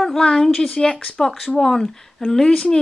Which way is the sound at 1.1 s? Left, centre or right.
Centre.